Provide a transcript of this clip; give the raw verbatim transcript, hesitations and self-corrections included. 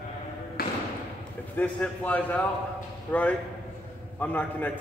If this hip flies out, right, I'm not connecting.